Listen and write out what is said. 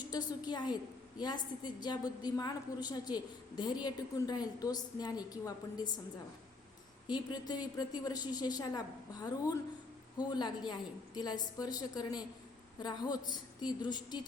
दुष्ट सुखी आहेत. या स्थितीत ज्या बुद्धिमान पुरुषाचे धैर्य टिकून राहील तोच ज्ञानी किंवा पंडित समजावा. ही पृथ्वी प्रतिवर्षी शेषाला भारून होऊ लागली आहे. तिला स्पर्श करणे राहोच, ती दृष्टी.